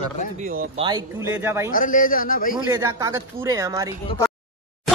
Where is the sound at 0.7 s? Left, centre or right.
Centre.